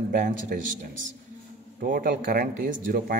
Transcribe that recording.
Branch resistance. Total current is 0.